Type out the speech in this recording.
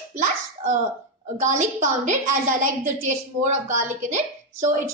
Plus garlic pounded, as I like the taste more of garlic in it. So it's